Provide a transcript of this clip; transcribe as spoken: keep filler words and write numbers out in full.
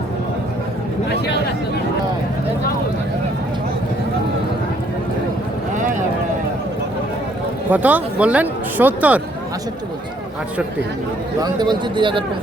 কত বললেন? সত্তর? আটষট্টি বলছি। আটষট্টি। ভাঙতে বলছি দুই হাজার।